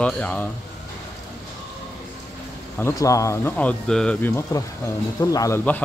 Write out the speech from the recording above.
رائعة. هنطلع نقعد بمطرح مطل على البحر.